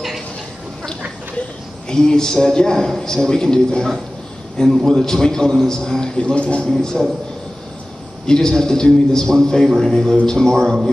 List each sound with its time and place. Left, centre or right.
1.9 s a man's voice: centre
6.6 s a man's voice: centre
8.3 s a man's voice: centre